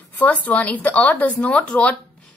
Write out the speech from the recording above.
First one, if the earth does not